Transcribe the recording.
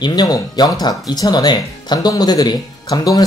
임영웅, 영탁, 이찬원의 단독 무대들이 감동을